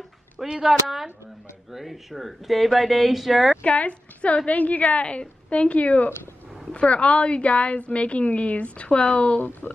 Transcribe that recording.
What do you got on? I'm wearing my gray shirt. Day by day shirt. Guys, so thank you guys. Thank you for all of you guys making these 12